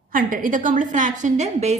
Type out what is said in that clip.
100. ഇതൊക്കെ നമ്മൾ ഫ്രാക്ഷന്റെ ബേസ്.